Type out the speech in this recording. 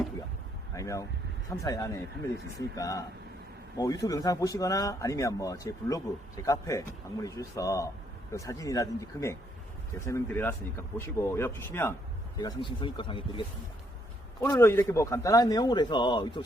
있고요. 아니면 3, 4일 안에 판매될 수 있으니까 뭐 유튜브 영상 보시거나 아니면 뭐 제 블로그, 제 카페 방문해 주셔서 그 사진이라든지 금액 제가 설명드려놨으니까 보시고 연락 주시면 제가 성심성의껏 상의 드리겠습니다. 오늘은 이렇게 뭐 간단한 내용으로 해서 유튜브.